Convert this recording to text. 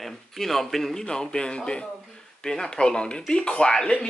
And, you know, been not prolonging. Be quiet. Let me.